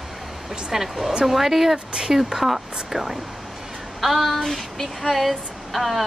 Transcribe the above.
Which is kind of cool. So why do you have two pots going? Because